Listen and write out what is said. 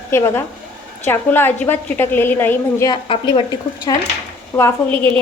हे बघा, चाकूला अजिबात चिटकलेली नाही, म्हणजे आपली बट्टी खूप छान वाफवली गेली.